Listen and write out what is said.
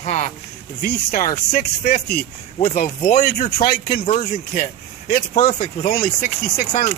V-Star 650 with a Voyager trike conversion kit. It's perfect with only 6,600.